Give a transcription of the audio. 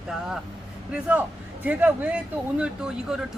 그래서 제가 왜 또 오늘 또 이거를.